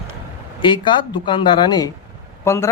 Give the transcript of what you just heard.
एका दुकानदाराने 15.